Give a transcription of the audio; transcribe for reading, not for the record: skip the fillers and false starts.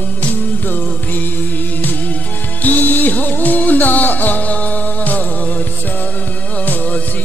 Lovi ki ho na.